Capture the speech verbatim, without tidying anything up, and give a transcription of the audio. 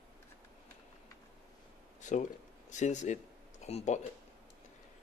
So since it on board.